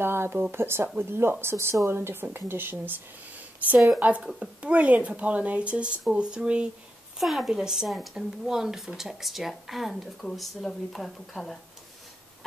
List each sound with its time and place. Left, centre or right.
0.0 s speech: right; by 6.7 s centre
7.2 s speech: centre